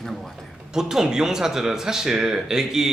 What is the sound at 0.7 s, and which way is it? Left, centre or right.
Speech, centre.